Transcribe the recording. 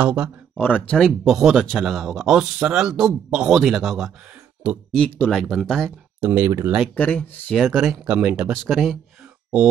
होगा, और अच्छा नहीं बहुत अच्छा लगा होगा, और सरल तो बहुत ही लगा होगा। तो एक तो लाइक बनता है, तो मेरी वीडियो लाइक करें, शेयर करें, कमेंट अवश्य करें।